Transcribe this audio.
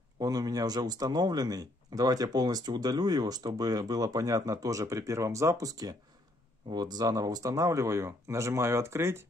Он у меня уже установленный. Давайте я полностью удалю его, чтобы было понятно тоже при первом запуске. Вот, заново устанавливаю. Нажимаю «Открыть».